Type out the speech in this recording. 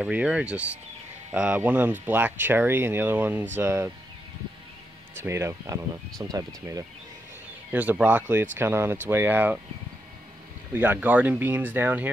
Every year, I just one of them's black cherry and the other one's tomato. I don't know, some type of tomato. Here's the broccoli. It's kind of on its way out. We got garden beans down here.